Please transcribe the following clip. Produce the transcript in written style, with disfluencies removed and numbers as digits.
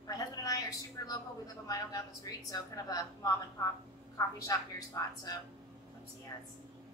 My husband and I are super local. We live a mile down the street, so kind of a mom and pop coffee shop beer spot. So come see us.